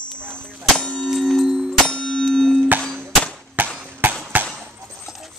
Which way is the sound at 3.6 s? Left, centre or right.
Right.